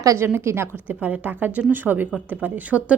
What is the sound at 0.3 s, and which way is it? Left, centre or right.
Speech, right.